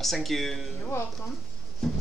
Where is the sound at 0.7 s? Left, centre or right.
Left.